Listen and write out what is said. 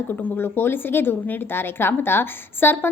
ಕುಟುಂಬಗಳು ಪೊಲೀಸರಿಗೆ ದೂರು ನೀಡಿದ್ದಾರೆ. ಗ್ರಾಮದ ಸರ್ಪಂಚ್.